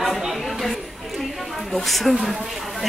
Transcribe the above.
Bộ xương.